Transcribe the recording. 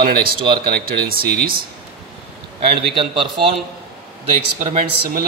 And X2 are connected in series, and we can perform the experiment similar.